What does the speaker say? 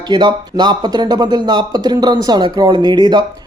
42 പന്തിൽ 42 റൺസാണ് ക്രോളി നേടിയത്.